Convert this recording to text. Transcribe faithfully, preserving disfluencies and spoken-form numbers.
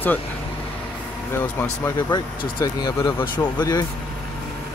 So that was my smoker break, just taking a bit of a short video.